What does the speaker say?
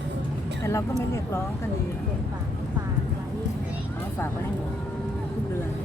แต่เราก็ไม่เรียกร้องก็ดี ฝากไว้ อ๋อฝากไว้ให้หนูทุกเดือน